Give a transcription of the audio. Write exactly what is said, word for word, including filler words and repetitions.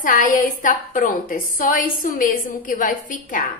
Saia está pronta, é só isso mesmo que vai ficar.